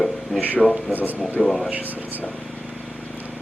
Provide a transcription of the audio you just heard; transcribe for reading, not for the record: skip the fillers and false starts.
ніщо не засмутило наші серця.